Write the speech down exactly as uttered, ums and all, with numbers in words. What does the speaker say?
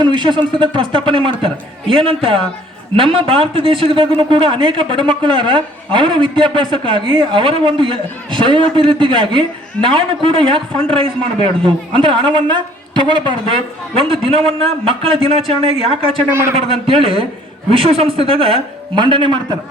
ವಿಶ್ವಸಂಸ್ಥೆದಾಗ ಪ್ರಸ್ತಾಪನೆ ಮಾಡ್ತಾರೆ. ಏನಂತ? ನಮ್ಮ ಭಾರತ ದೇಶದಾಗೂ ಕೂಡ ಅನೇಕ ಬಡ ಮಕ್ಕಳಾರ, ಅವರ ವಿದ್ಯಾಭ್ಯಾಸಕ್ಕಾಗಿ, ಅವರ ಒಂದು ಯ- ಶ್ರೇಯೋಭಿವೃದ್ಧಿಗಾಗಿ ನಾವು ಕೂಡ ಯಾಕೆ ಫಂಡ್ ರೈಸ್ ಮಾಡಬಾರ್ದು, ಅಂದ್ರೆ ಹಣವನ್ನ ತಗೊಳ್ಬಾರ್ದು, ಒಂದು ದಿನವನ್ನ ಮಕ್ಕಳ ದಿನಾಚರಣೆಗೆ ಯಾಕೆ ಆಚರಣೆ ಮಾಡಬಾರ್ದು ಅಂತೇಳಿ ವಿಶ್ವಸಂಸ್ಥೆದಾಗ ಮಂಡನೆ ಮಾಡ್ತಾರೆ.